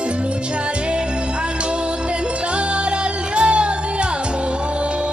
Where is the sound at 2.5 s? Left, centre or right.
Right.